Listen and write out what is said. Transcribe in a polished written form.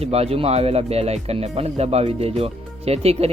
બાજુમાં આવેલા બેલ આઇકનને પણ દબાવી દેજો, જેથી કરી.